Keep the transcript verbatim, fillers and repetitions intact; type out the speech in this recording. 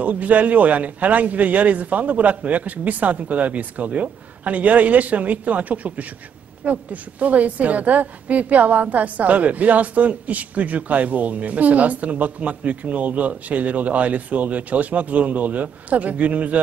O güzelliği o yani herhangi bir yara izi falan da bırakmıyor. Yaklaşık bir santim kadar bir iz kalıyor. Hani yara iyileşmeme ihtimali çok çok düşük. Çok düşük. Dolayısıyla Tabii. da büyük bir avantaj sağlıyor. Tabii. Bir de hastanın iş gücü kaybı olmuyor. Mesela hastanın bakmakla yükümlü olduğu şeyleri oluyor, ailesi oluyor, çalışmak zorunda oluyor. Tabii. Çünkü günümüzde